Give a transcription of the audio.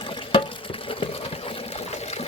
(no speech)